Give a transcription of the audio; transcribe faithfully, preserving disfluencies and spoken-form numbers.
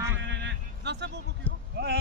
Zase obuky, jo?